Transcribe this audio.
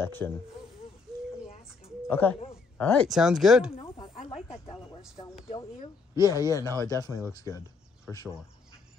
Section. Let me ask him. Okay. All right, sounds good. I don't know about it. I like that Delaware stone, don't you? Yeah, no, it definitely looks good for sure.